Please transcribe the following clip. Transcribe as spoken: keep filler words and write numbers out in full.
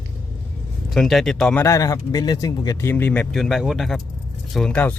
สนใจติดต่อมาได้นะครับบินเลสซิ่งภูเก็ตทีม remap จูน by โอ๊ตนะครับ ศูนย์ เก้า